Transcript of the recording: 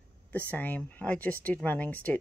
The same, I just did running stitch.